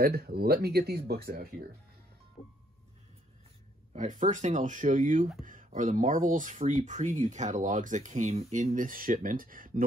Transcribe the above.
Let me get these books out here. All right, first thing I'll show you are the Marvel's free preview catalogs that came in this shipment.